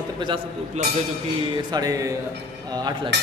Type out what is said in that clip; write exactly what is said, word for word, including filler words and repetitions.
पचास उपलब्ध है जो कि साढ़े आठ लाख।